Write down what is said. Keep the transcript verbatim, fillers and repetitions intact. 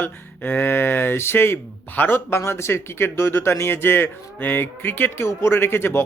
সেই ভারত বাংলাদেশের ক্রিকেট দ্বৈততা নিয়ে যে ক্রিকেটকে উপরে রেখে যে।